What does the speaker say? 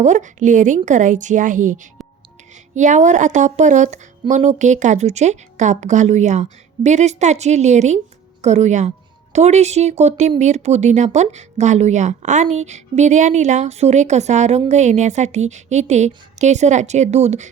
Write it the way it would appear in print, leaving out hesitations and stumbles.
यावर लेअरिंग करायची आहे. यावर आता परत मनुके काजूचे काप घालूया. बिरिस्ताची लेअरिंग करूया. थोडीशी कोथिंबीर पुदिना पण घालूया आणि बिर्याणीला सुरेख असा रंग येण्यासाठी इथे केसराचे दूध.